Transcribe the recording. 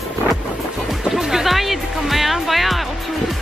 Çok güzel yedik ama ya. Bayağı oturduk.